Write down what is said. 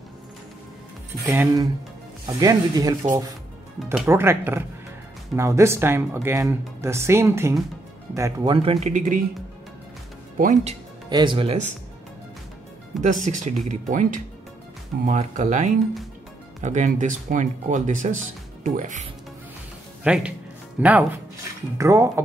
Then again with the help of the protractor, now this time again the same thing, that 120 degree point as well as the 60 degree point, mark a line. Again this point, call this as 2F. Right, now draw.